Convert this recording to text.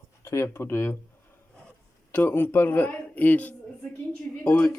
То я подаю. То un padre is Закінчуй відео.